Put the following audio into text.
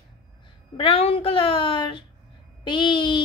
Brown color. P.